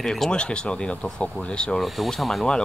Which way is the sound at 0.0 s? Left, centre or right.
Centre.